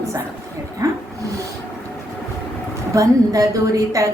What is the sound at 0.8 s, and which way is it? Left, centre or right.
Speech, right.